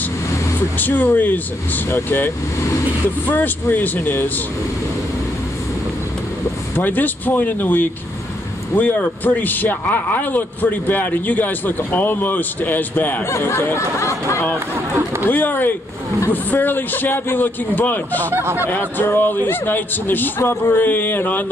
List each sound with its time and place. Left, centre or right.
0.6 s speech: left
6.8 s speech: left
13.2 s speech: left
15.2 s speech: left
18.3 s speech: right
18.7 s speech: left